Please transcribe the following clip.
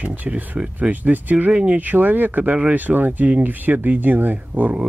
Интересует. То есть достижение человека, даже если он эти деньги все до единой